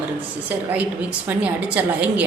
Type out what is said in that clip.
இருந்துச்சு. சரி right, mix பண்ணி அடிச்சிடலாம். எங்கே?